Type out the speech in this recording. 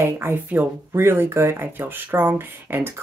I feel really good. I feel strong and